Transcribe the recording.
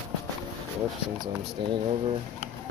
Yep, since I'm staying over.